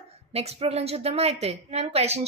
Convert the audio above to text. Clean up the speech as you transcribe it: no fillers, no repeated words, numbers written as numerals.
Next problem చూద్దామా? అయితే నేను క్వశ్చన్.